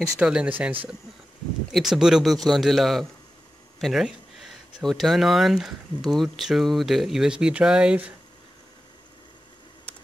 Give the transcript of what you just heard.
Installed in the sense it's a bootable Clonezilla pen drive. So turn on, boot through the USB drive.